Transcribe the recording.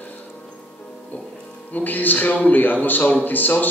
მუქი სხეული აღმოსავლეთით იცავს.